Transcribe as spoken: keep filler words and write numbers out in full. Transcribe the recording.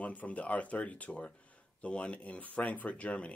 One from the R thirty Tour, the one in Frankfurt, Germany.